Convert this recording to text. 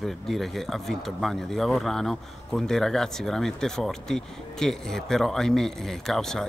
Per dire che ha vinto il bagno di Gavorrano con dei ragazzi veramente forti che però ahimè causa